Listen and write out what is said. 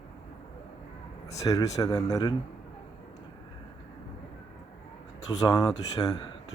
Servis edenlerin tuzağına düşen.